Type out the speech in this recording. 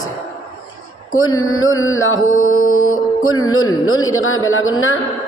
কুল্লুল্লাহু, কুল্লুল, লুল ইদগামে বেলাগুন্না।